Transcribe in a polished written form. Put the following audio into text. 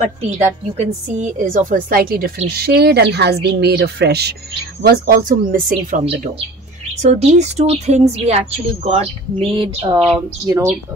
Patti that you can see is of a slightly different shade and has been made afresh was also missing from the door. So these two things we actually got made, you know,